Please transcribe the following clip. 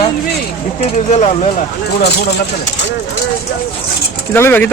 কিতা লইবা, কিতা?